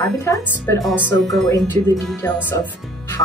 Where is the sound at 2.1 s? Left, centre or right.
Centre.